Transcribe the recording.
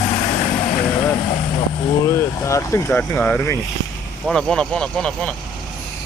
தட்டுங்க தட்டுங்க, அருமைங்க. போன போன போன போன போன.